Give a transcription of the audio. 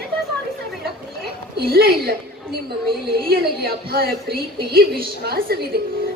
ಭಾವಿಸಬೇಡ ಪ್ರಿಯೆ. ಇಲ್ಲ ಇಲ್ಲ, ನಿಮ್ಮ ಮೇಲೆ ನನಗೆ ಅಪಾರ ಪ್ರೀತಿ ವಿಶ್ವಾಸವಿದೆ.